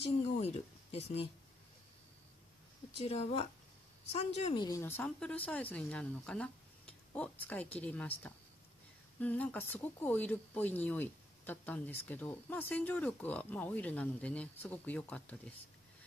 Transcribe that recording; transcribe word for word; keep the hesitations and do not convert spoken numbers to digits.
ジングオイルですね。こちらはさんじゅうミリのサンプルサイズになるのかなを使い切りました。うん、なんかすごくオイルっぽい匂いだったんですけど、まあ洗浄力はまあオイルなのでね、すごく良かったです。